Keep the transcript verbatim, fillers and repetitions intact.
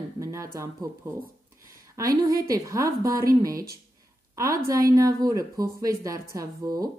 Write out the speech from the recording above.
մնաց անփոփոխ։ Այնուհետև հավ բառի մեջ ա ձայնավորը փոխվեց, դարձավ ո։